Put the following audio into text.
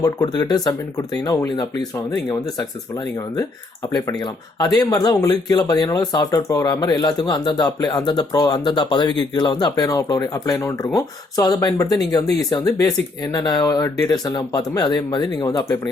Boat கொடுத்துக்கிட்டு submit கொடுத்தீங்கன்னா உங்களுக்கு இந்த அப்ளிகேஷன் வந்து நீங்கள் வந்து சக்ஸஸ்ஃபுல்லாக நீங்கள் வந்து அப்ளை பண்ணிக்கலாம். அதே மாதிரி தான் உங்களுக்கு கீழே பார்த்தீங்கன்னா சாஃப்ட்வேர் ப்ரோக்ராமர் எல்லாத்துக்கும் அந்தந்த அப்ளை அந்தந்த பதவிக்கு கீழே வந்து apply no apply நோன்னு இருக்கும். ஸோ அதை பயன்படுத்தி நீங்கள் வந்து ஈஸியாக வந்து பேசிக் என்னென்ன டீட்டெயில்ஸ் எல்லாம் பார்த்தோமோ அதே மாதிரி நீங்கள் வந்து அப்ளை பண்ணிக்கலாம்.